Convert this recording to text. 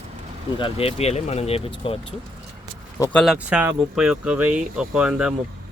ఇంకా చేపియాలి, మనం చేయించుకోవచ్చు. 1,31,100.